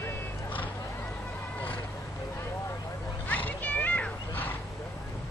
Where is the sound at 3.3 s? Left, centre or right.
Left.